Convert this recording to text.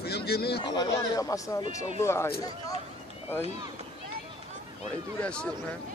For him getting in? I'm like, why the hell my son look so little out here? Well, they do that shit, man.